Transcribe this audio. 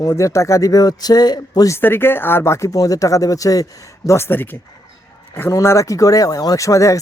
15 দিনের টাকা দিবে হচ্ছে 25 তারিখে, আর বাকি 15 দিনের টাকা দেবে হচ্ছে 10 তারিখে। এখন ওনারা কি করে, অনেক সময় দেখা।